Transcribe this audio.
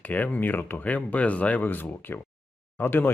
В міру туге, без зайвих звуків. Одиночні.